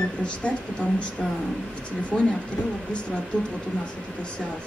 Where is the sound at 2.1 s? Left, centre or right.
Centre.